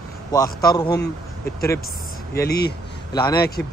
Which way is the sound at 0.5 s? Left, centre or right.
Centre.